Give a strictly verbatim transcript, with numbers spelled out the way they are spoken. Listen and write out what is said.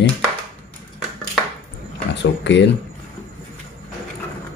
Masukin.